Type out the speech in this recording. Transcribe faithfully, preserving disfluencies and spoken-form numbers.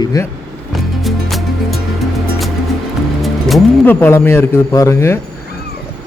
ரொம்ப பழமையாக இருக்குது பாருங்கள்.